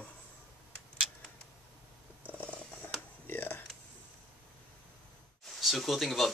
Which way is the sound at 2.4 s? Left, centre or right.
Left.